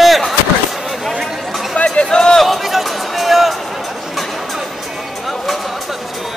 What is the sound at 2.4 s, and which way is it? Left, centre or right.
Speech, centre.